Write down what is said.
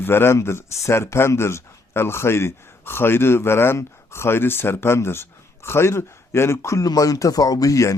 Verendir, serpendir. El hayri. Hayrı veren, hayrı serpendir. Hayır yani kullu ma yuntefa'u bihi yani.